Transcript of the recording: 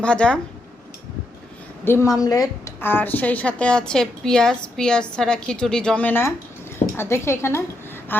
ভাজা, ডিম আমলেট, আর সেই সাথে আছে পেঁয়াজ। পেঁয়াজ ছাড়া খিচুড়ি জমে না। আর দেখি এখানে।